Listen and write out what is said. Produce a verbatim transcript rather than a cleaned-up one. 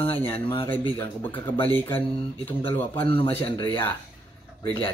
Nga niyan, mga kaibigan, kung magkakabalikan itong dalawa, paano naman si Andrea Brillantes?